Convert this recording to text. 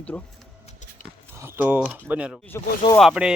મિત્રો, તો બને રહો. શકો છો આપણે.